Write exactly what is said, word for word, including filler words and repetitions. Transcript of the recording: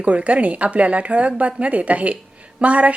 कुलकर्णी आपल्याला ठळक बातम्या देत आहे. महाराष्ट्र.